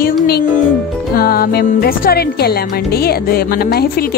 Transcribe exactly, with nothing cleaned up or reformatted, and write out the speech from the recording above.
Evening మేము రెస్టారెంట్కి వెళ్ళామండి. అదే మన మెహఫిల్కి.